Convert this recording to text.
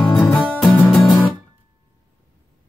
(no speech)